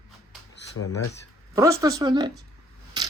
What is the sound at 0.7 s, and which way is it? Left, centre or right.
Speech, left.